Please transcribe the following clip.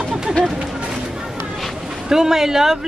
To my lovely